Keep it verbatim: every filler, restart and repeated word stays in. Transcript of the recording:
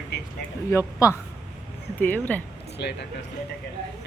ಯಪ್ಪ ದೇವ್ರೆ.